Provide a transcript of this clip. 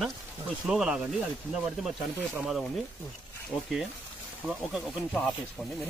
కొంచెం స్లోగా లాగండి, అది కింద పడితే మరి చనిపోయే ప్రమాదం ఉంది. ఓకే, ఒక నిమిషం ఆపేసుకోండి మీరు.